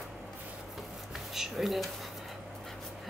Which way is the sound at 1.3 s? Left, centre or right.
Centre.